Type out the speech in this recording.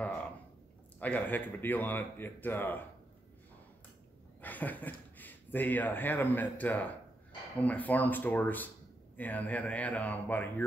I got a heck of a deal on it. They had them at one of my farm stores, and they had an ad on them about a year.